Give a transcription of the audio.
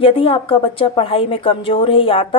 यदि आपका बच्चा पढ़ाई में कमज़ोर है,